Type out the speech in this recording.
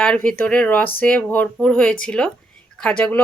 আর ভিতরে রসে ভরপুর হয়েছিল খাজাগুলো।